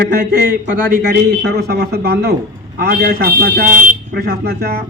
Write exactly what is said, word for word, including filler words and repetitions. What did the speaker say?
संघटनेचे पदाधिकारी, सर्व सभासद बांधव, आज या शासनाच्या, प्रशासनाच्या.